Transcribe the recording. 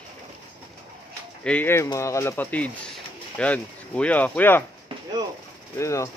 AM mga kalapatids. Yan, si Kuya. Kuya! Yo. Yun o.